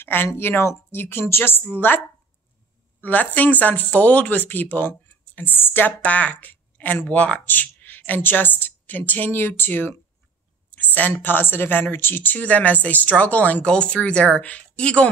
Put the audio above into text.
And, you know, you can just let things unfold with people and step back and watch and just continue to send positive energy to them as they struggle and go through their ego.